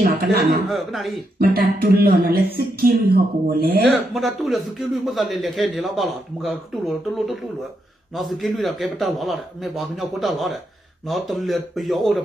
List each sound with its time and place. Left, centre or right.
0.0 s speech: right
0.7 s a man's voice: centre
1.4 s speech: right
3.8 s a man's voice: centre